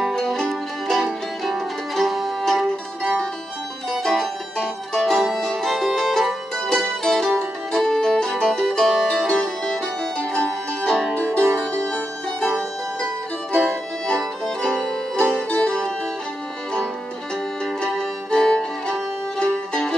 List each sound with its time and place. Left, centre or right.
0.1 s music: centre
3.9 s music: centre
10.1 s music: centre
13.7 s music: centre
15.5 s music: centre
17.8 s music: centre